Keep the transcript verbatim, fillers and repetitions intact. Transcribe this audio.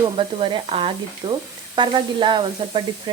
ಒಂಬತ್ತುವರೆ ಆಗಿತ್ತು. ಪರವಾಗಿಲ್ಲ, ಒಂದು ಸ್ವಲ್ಪ ಡಿಫ್ರೆಂಟ್.